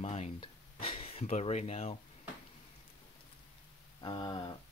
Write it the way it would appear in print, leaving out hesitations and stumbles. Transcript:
Mind. But right now,